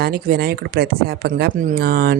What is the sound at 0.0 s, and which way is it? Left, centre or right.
Speech, right.